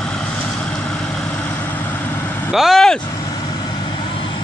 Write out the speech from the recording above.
बस।